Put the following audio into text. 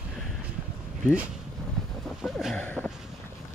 Puis,